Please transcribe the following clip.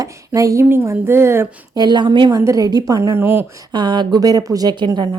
நான் ஈவினிங் வந்து எல்லாமே வந்து ரெடி பண்ணணும் குபேர பூஜைக்குன்றனால.